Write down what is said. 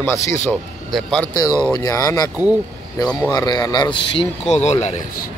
Macizo, de parte de doña Ana Q, le vamos a regalar $5.